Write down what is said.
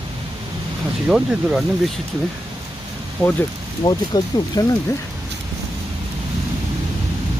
다시 언제 들어왔네? 몇 시쯤에? 어제까지 없었는데?